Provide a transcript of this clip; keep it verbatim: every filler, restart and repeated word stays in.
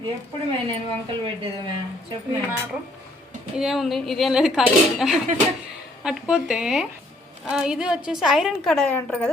ఎప్పుడు మే నేను వంకలు పెట్టేది మే చెప్పు. మ్యాటర్ ఇదేముంది, ఇదేం లేదు, ఖాళీ. అటుపోతే ఆ, ఇది వచ్చేసి ఐరన్ కడాయి అంటారు కదా.